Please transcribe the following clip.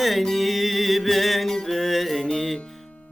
Beni, beni, beni.